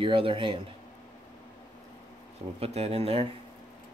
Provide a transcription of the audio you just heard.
Your other hand. So we'll put that in there.